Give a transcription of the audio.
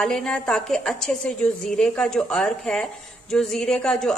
लेना है, ताकि अच्छे से जो जीरे का जो अर्क है, जो जीरे का जो